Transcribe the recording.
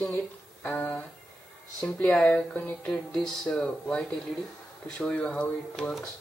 It simply I have connected this white LED to show you how it works.